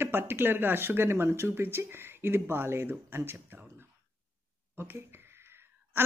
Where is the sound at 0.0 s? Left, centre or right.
Right.